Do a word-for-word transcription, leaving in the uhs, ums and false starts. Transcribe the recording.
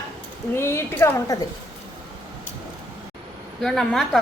నీట్గా ఉంటుంది. చూడమ్మా.